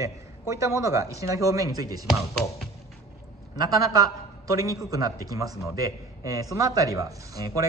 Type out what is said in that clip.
こういったものが石の表面についてしまうとなかなか取りにくくなってきますので、そのあたりは、これ。